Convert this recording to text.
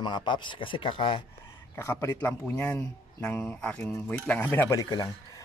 Mga paps, kasi kakapalit lang po niyan ng aking, wait lang, binabalik ko lang.